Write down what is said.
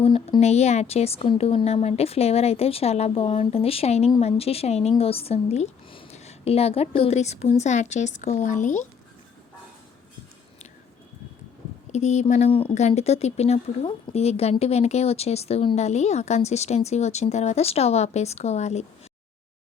నెయ్యి యాడ్ చేసుకుంటూ ఉన్నామంటే ఫ్లేవర్ అయితే చాలా బాగుంటుంది, షైనింగ్, మంచి షైనింగ్ వస్తుంది. ఇలాగా 2-3 స్పూన్స్ యాడ్ చేసుకోవాలి. ఇది మనం గంటితో తిప్పినప్పుడు ఇది గంటి వెనకే వచ్చేస్తూ ఉండాలి. ఆ కన్సిస్టెన్సీ వచ్చిన తర్వాత స్టవ్ ఆపేసుకోవాలి.